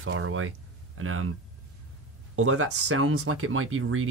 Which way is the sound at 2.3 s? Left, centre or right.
Right.